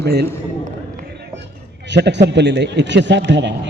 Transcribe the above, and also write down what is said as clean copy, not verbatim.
मिळेल. षटक संपलेलं आहे. 107 धावा.